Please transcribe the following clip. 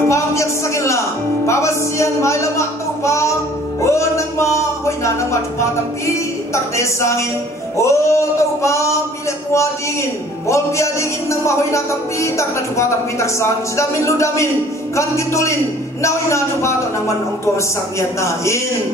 Thupha piaksak inla, Pa Pasian, mailamah Topa, aw nangma hoihna, nangma thupha tampi takte sangin, aw Topa, pi le pu a dingin, pawlpi a dingin nangma hoihna tampi tak, na thupha tampi tak sang, cidamin ludamin, khan kitulin, na hoihna thupha tawh nangman hong tuamsak ngiat ta in.